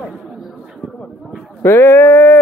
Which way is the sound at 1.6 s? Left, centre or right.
Left.